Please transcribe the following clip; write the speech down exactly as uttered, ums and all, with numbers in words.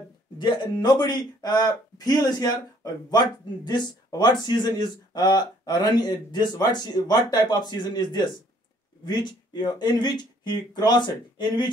Nobody uh, feels here uh, what this what season is uh, running this what what type of season is this which you know, in which he crossed, in which.